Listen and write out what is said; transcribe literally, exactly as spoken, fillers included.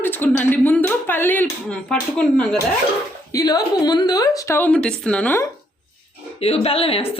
ముట్టించుకుంటున్నాను అండి. ముందు పల్లీలు పట్టుకుంటున్నాం కదా, ఈలోపు ముందు స్టవ్ ముట్టిస్తున్నాను. ఇవి బెల్లం వేస్తున్నాను.